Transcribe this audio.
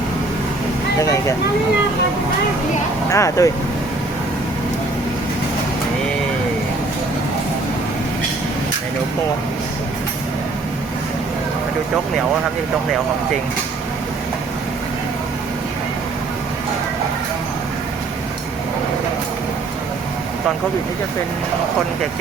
ยังไงแก ตุ้ย นี่ เมนูโปรด มาดูโจ๊กเหนียวนะครับนี่โจ๊กเหนียวของจริง ตอนโควิดนี่จะเป็นคนแก่